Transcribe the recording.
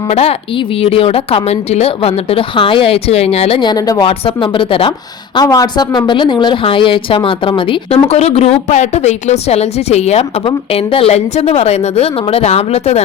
നമ്മുടെ ഈ വീഡിയോയുടെ കമൻറ്റിൽ വന്നിട്ടൊരു ഹായ് അയച്ചു കഴിഞ്ഞാൽ ഞാൻ എന്റെ വാട്സാപ്പ് നമ്പർ തരാം. ആ വാട്സാപ്പ് നമ്പറിൽ നിങ്ങളൊരു ഹായ് അയച്ചാൽ മാത്രം മതി. നമുക്കൊരു ഗ്രൂപ്പായിട്ട് weight loss challenge ചെയ്യാം. അപ്പം എന്റെ ലഞ്ച് എന്ന് പറയുന്നത് നമ്മുടെ രാവിലത്തെ.